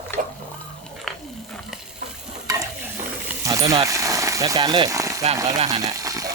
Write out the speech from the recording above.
เอาตำรวจจัดการเลยว่างก่อนว่างหันน่ะ